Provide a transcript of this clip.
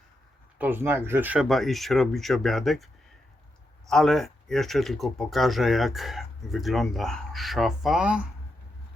To znak, że trzeba iść robić obiadek, ale jeszcze tylko pokażę, jak wygląda szafa.